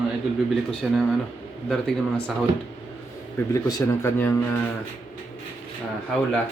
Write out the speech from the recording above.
Mga idol, bibili ko siya ng ano, darating ng mga sahod. Bibili ko siya ng kanyang hawla.